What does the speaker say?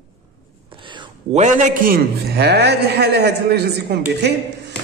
ولكن في هذه الحالة هذه، الله يجازيكم بخير.